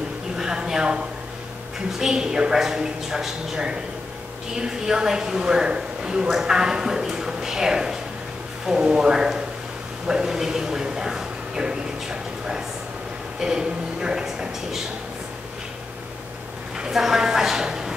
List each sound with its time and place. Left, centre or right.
0.4 s a sound: centre
2.0 s a woman's voice: centre
16.7 s a woman's voice: centre